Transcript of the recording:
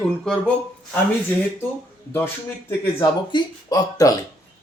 গুণ করব। আমি যেহেতু দশমিক থেকে যাব কি অক্টালে।